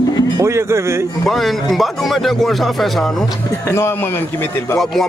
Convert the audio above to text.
Ou ye kreve? M pa di w mete gwo zafè sa non. Non, mwen menm ki mete l ba ou. W ap.